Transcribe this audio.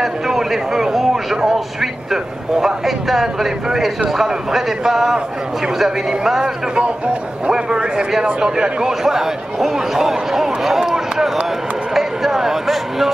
Bientôt les feux rouges, ensuite on va éteindre les feux et ce sera le vrai départ. Si vous avez l'image devant vous, Webber est bien entendu à gauche. Voilà, rouge, rouge, rouge, rouge, éteint maintenant.